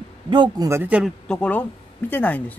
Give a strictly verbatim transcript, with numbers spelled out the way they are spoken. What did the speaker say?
りょうくんが出てるところ見てないんです。